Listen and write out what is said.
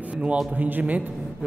No alto rendimento.